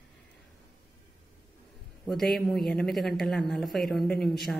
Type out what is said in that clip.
ఉదయము 8:42.